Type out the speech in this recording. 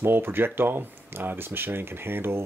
Small projectile, this machine can handle.